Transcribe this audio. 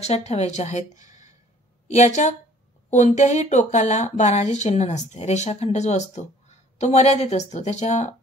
लक्षात ठेवायचे आहेत. याच्या कोणत्याही टोकाला बाणाचे चिन्ह नसते. रेषाखंड जो असतो तो मर्यादित असतो. त्याच्या.